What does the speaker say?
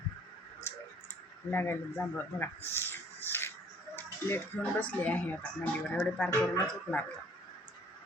लागायला जांभळं बघा. प्लेट घेऊन बसले आहे आता मांडीवर. एवढे पार करूनच उठणार आता.